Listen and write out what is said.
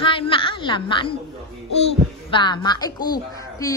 Hai mã là mã U và mã XU. Thì